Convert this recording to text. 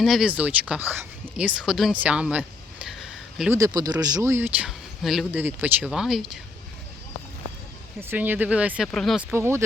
На візочках із ходунцями. Люди подорожують, люди відпочивають. Сьогодні дивилася прогноз погоди.